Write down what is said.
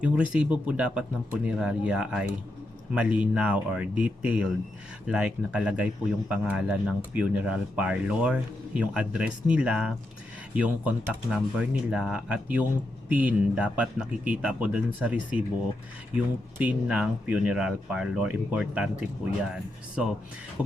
Yung resibo po dapat ng punerarya ay malinaw or detailed. Like nakalagay po yung pangalan ng funeral parlor, yung address nila, yung contact number nila, at yung TIN. Dapat nakikita po dun sa resibo yung TIN ng funeral parlor. Importante po yan. So, kung